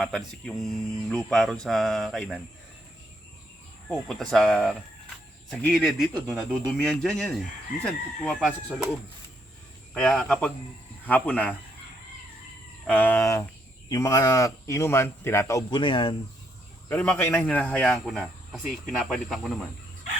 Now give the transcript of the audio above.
Tumatalsik yung lupa ron sa kainan. Pupunta sa gilid dito, doon nadudumihan dyan yan eh. Minsan pumapasok sa loob. Kaya kapag hapon na, yung mga inuman, tinataob ko na yan. Pero yung mga kainan, hinahayaan ko na. Kasi pinapalitan ko naman.